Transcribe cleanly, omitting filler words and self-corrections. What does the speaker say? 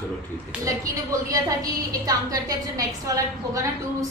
चलो ठीक है। लकी ने बोल दिया था कि एक काम करते हैं, अब जो नेक्स्ट वाला होगा ना टूर।